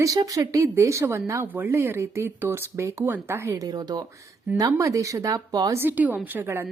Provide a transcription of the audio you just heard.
ರಿಷಬ್ ಶೆಟ್ಟಿ ದೇಶವನ್ನ ಒಳ್ಳೆಯ ರೀತಿ ತೋರಿಸಬೇಕು ಅಂತ ಹೇಳಿರೋದು. ನಮ್ಮ ದೇಶದ ಪಾಸಿಟಿವ್ ಅಂಶಗಳನ್ನ.